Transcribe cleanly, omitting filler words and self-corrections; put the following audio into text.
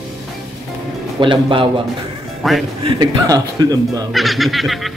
Walang bawang. Nagpahabol ng bawang.